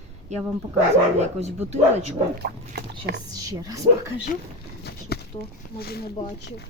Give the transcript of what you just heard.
Я вам показувала якусь бутилочку. Зараз ще раз покажу, щоб хто, може, не бачив.